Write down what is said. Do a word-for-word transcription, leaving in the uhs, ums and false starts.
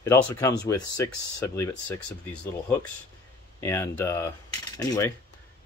It also comes with six, I believe it's six of these little hooks. And uh, anyway,